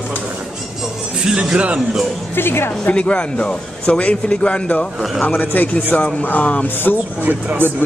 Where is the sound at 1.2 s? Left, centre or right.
Centre.